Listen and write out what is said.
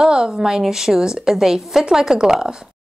Love my new shoes. They fit like a glove.